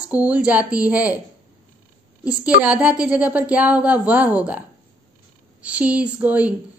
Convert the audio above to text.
School जाती है। इसके राधा के जगह पर क्या होगा? वह होगा। She is going.